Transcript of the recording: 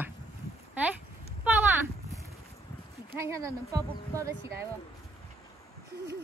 来，抱吧！你看一下它能抱不抱得起来不？